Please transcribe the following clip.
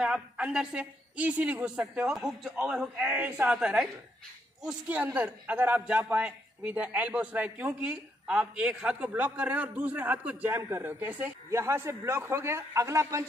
आप अंदर से इजीली घुस सकते हो। हुक जो ओवर हुक ऐसा आता है, राइट, उसके अंदर अगर आप जा पाए with elbow strike, क्योंकि आप एक हाथ को ब्लॉक कर रहे हो और दूसरे हाथ को जैम कर रहे हो। कैसे? यहाँ से ब्लॉक हो गया, अगला पंच।